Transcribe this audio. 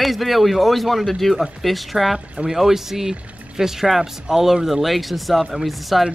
Today's video, we've always wanted to do a fish trap, and we always see fish traps all over the lakes and stuff, and we decided